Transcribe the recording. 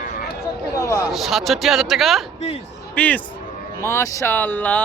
67,000 টাকা পিস। মাশাআল্লাহ।